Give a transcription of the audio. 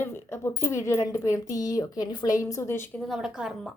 പൊട്ടി വീഴുക രണ്ടുപേരും. തീ ഒക്കെ ഫ്ലെയിംസ് ഉദ്ദേശിക്കുന്നത് നമ്മുടെ കർമ്മ.